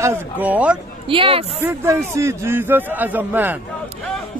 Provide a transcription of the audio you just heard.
As God? Yes. Or did they see Jesus as a man?